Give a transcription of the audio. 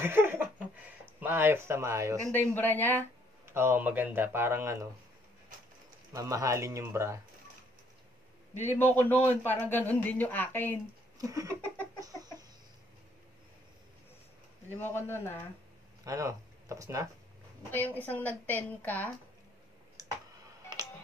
Maayos na maayos. Ganda yung bra niya. Oo, maganda. Parang ano, mamahalin yung bra. Bili mo ko noon, parang ganun din yung akin. Bili mo ko noon ah. Ano, tapos na? Yung isang nag-10 ka.